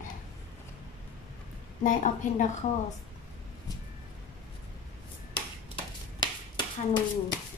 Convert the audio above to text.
Knight of Pentacles ธนู